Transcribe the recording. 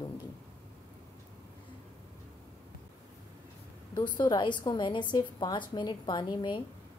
लूँगी। दोस्तों, राइस को मैंने सिर्फ 5 मिनट पानी में